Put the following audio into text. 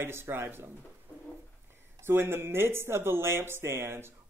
He describes them. So in the midst of the lampstands